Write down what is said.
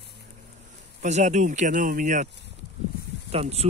По задумке она у меня танцует.